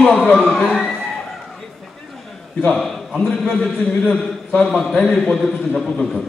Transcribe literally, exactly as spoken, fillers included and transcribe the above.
రాజు గారు ఉంటే ఇక అందరి పేరు చెప్తే మీరే సార్ మాకు టైం అయిపోద్ది కొంచెం చెప్పొద్దు అంటారు.